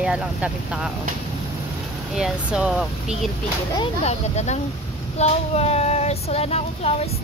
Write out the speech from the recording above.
Kaya lang daming tao. Ayan, so pigil-pigil. Ay, ang ganda ng flowers. Wala na akong flowers.